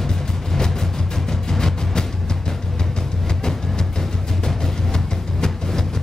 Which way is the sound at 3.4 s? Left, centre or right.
Centre.